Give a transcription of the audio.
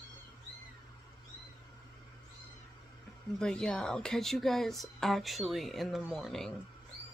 But yeah, I'll catch you guys actually in the morning.